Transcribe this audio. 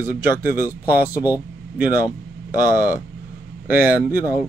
As objective as possible, you know, and, you know,